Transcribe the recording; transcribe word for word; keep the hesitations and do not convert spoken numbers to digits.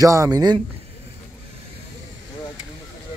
Caminin.